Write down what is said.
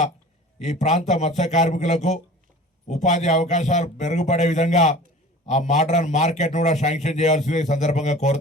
ఈ ప్రాంత మత్స్య కార్మికులకు ఉపాధి అవకాశాలు మెరుగుపడే విధంగా ఆ మోడర్న్ మార్కెట్ను కూడా శాంక్షన్ చేయాల్సింది ఈ సందర్భంగా కోరుతున్నాను.